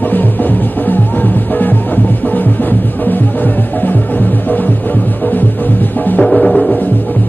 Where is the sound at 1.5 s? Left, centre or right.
Left.